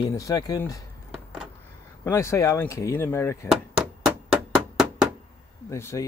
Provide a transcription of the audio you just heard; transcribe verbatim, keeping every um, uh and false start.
In a second. When I say Allen key in America, they say